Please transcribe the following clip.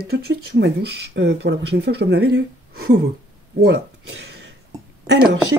Tout de suite sous ma douche pour la prochaine fois que je dois me laver les cheveux. Voilà. Alors, chez